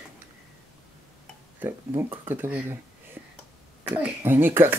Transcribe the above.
Так, ну как это? Как? Ой, никак.